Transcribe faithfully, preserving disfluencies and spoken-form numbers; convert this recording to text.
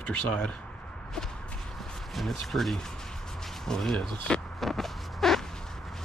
Side, and it's pretty, well, it is, it's